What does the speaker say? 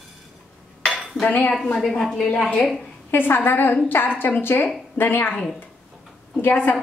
धने यातमध्ये घातलेले आहेत. हे साधारण 4 चमचे धने आहेत. गॅस.